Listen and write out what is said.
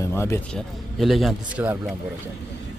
Обед ga elegant diskalar bilan bor ekan.